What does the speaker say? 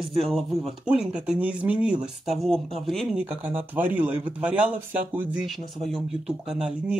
Сделала вывод. Оленька-то не изменилась с того времени, как она творила и вытворяла всякую дичь на своем YouTube-канале. Нет.